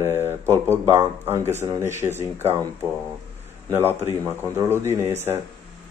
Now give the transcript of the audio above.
Paul Pogba, anche se non è sceso in campo nella prima contro l'Udinese.